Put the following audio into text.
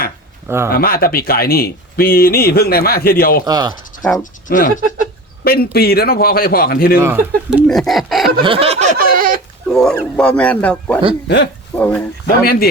มาแต่ปีกายนี่ ปีนี้เพิ่งได้มาเที่ยเดียว ครับ เออ เป็นปีแล้วเนาะ พ่อค่อยพ้อกันทีนึง บ่แม่นดอกกว่า เฮ้ย บ่แม่น บ่แม่นติ